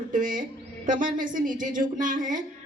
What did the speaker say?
हुए कमर में से नीचे झुकना है।